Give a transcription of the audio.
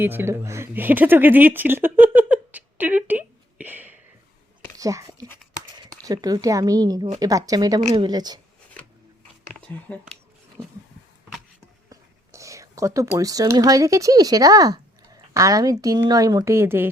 দিয়েছিল, এটা তোকে দিয়েছিল ছোট্ট রুটি। যা, ছোট্ট রুটি আমিই নিয়ে নেবো। এই বাচ্চা মেয়েটা মনে হয় বলেছে। কত পরিশ্রমী হয় দেখেছিস এরা, আর আমি দিন নয় মোটেই এদের।